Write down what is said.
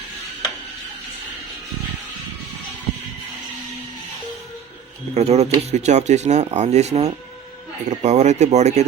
ఇక్కడ చూడొచ్చు, switch off చేసినా ఆన్ చేసినా ఇక్కడ పవర్ అయితే బాడీకి అయితే.